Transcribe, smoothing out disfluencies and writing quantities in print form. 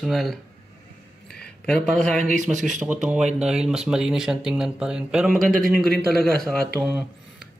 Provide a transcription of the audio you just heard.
Pero para sa akin guys, mas gusto ko tong white dahil mas malinis siyang tingnan pa rin. Pero maganda din yung green talaga, saka tong